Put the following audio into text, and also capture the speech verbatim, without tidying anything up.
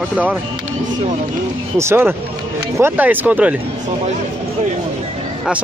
Olha que da hora. Funciona, viu? Funciona? Quanto tá esse controle? Só mais de trinta e um, amigo. Ah, só.